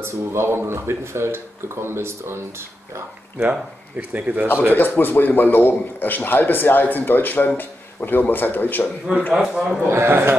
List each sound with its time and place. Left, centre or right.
0.0 s speech: right
4.1 s speech: right
4.6 s a man's voice: left
9.3 s a man's voice: centre
9.8 s speech: right